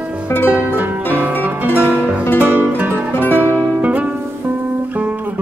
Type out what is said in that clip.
(no speech)